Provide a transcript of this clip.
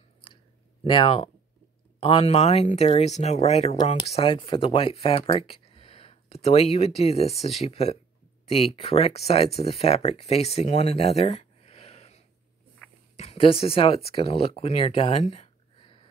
Now, on mine, there is no right or wrong side for the white fabric, but the way you would do this is you put the correct sides of the fabric facing one another. This is how it's going to look when you're done.